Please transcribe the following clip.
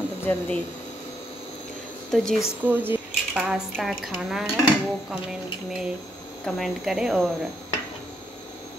मतलब जल्दी। तो जिसको पास्ता खाना है वो कमेंट में कमेंट करे और।